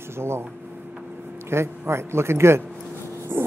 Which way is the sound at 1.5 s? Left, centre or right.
Right.